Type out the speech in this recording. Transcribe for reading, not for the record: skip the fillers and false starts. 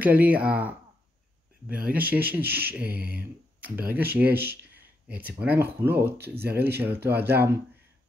כללי, ברגע שיש ציפורניים אכולות, זה יראה לי שעל אותו אדם.